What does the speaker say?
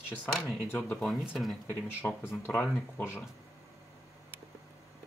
С часами идет дополнительный ремешок из натуральной кожи.